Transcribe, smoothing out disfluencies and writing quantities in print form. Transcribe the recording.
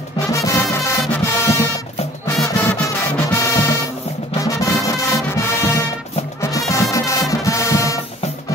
(no speech)